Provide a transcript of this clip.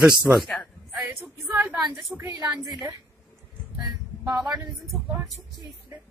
Festival. Çok güzel bence, çok eğlenceli. Bağlardan üzüm toplamak çok keyifli.